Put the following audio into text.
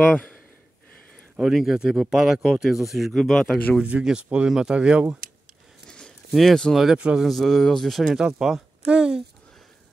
Olinkę typu paracord jest dosyć gruba, także udźwignie spory materiał. Nie jest to najlepsze rozwieszenie tarpa.